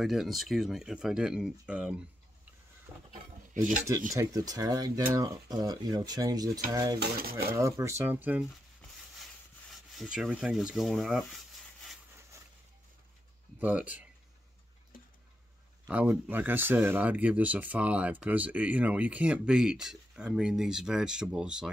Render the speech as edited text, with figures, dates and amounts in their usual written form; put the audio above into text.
They didn't, excuse me, if I didn't, they just didn't take the tag down, you know, change the tag, went up or something, which everything is going up. But I would, like I said, I'd give this a 5 because, you know, you can't beat, I mean, these vegetables.